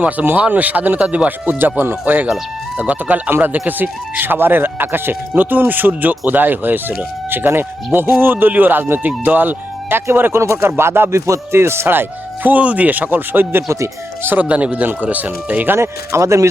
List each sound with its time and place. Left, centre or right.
0.3 s speech: right
1.5 s speech: right
2.7 s speech: right
3.3 s speech: right
10.1 s speech: right
10.4 s speech: right
10.7 s speech: right
11.1 s speech: right
13.7 s speech: right
14.3 s speech: right
15.7 s speech: right